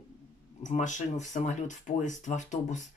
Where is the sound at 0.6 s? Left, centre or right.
Left.